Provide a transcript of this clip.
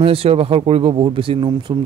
চিঞৰ বাখৰ কৰিব, বহুত বেছি নোম চোম।